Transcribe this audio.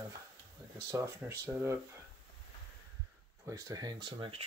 Have like a softener setup, place to hang some extra.